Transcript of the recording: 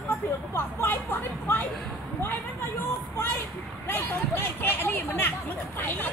ก็ถือกูบอกปล่อยปล่อยปล่อยปล่อยมันมาอยู่ปล่อยได้ตรงได้แค่อันนี้มันน่ะมันก็ไป